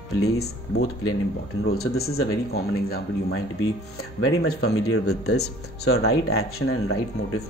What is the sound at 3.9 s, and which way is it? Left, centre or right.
Speech, left.